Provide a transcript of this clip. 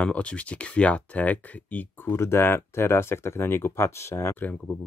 Mamy oczywiście kwiatek i kurde, teraz jak tak na niego patrzę, kryłem go, bo był